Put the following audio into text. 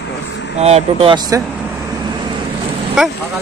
হ্যাঁ, টোটো আসছে।